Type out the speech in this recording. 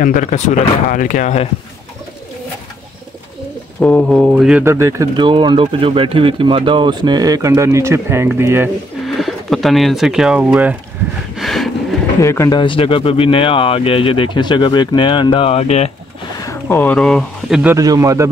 अंदर का सूरत हाल क्या है। ओहो, ये इधर देखे, जो अंडों पे जो बैठी हुई थी मादा, उसने एक अंडा नीचे फेंक दिया है। पता नहीं इनसे क्या हुआ है। एक अंडा इस जगह पे भी नया आ गया है। ये देखें, इस जगह पे एक नया अंडा आ गया है। और इधर जो मादा।